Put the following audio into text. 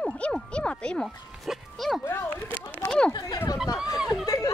이모, 이모 왔다, 이모. 이모. 이모.